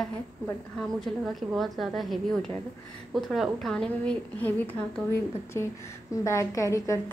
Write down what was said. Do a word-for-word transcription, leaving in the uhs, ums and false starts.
है, बट हाँ मुझे लगा कि बहुत ज़्यादा हेवी हो जाएगा, वो थोड़ा उठाने में भी हेवी था, तो भी बच्चे बैग कैरी करते।